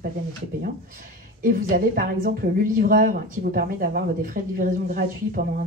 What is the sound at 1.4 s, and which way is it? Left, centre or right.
A woman's voice, right.